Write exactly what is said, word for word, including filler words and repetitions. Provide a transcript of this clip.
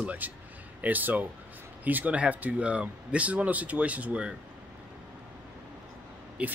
Selection. And so he's gonna have to, um, this is one of those situations where if